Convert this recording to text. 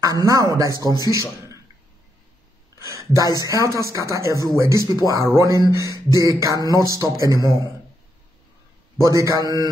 And now there is confusion. There is helter-skelter everywhere. These people are running. They cannot stop anymore. But they can.